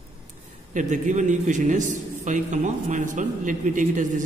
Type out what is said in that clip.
Let the given equation is 5 comma minus 1. Let me take it as this.